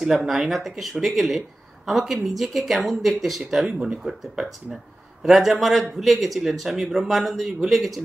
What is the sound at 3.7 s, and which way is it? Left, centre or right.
A man's voice, centre.